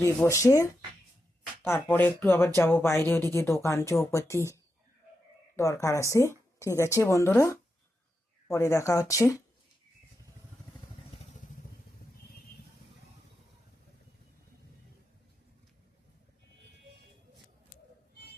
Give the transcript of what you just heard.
বসে তারপরে একটু আবার যাব বাইরে, ওদিকে দোকান চৌপতি দরকার আছে। ঠিক আছে বন্ধুরা, পরে দেখা হচ্ছে।